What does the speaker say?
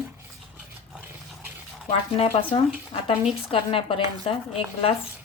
वाटण्यापासून आता मिक्स करण्यापर्यंत एक ग्लास.